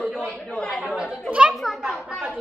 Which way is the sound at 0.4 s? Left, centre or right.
Centre.